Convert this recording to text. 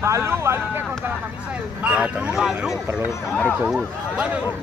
Balú que contra la camisa del Ya también el gol para los Marco.